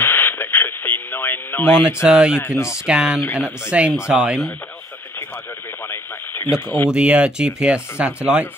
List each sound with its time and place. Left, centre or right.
0.0 s radio: left
2.0 s speech: centre
2.3 s speech: left
2.7 s speech: centre
5.9 s radio: left
6.9 s speech: right